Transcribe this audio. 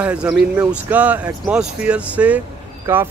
है ज़मीन में, उसका एटमॉस्फेयर से काफ़ी।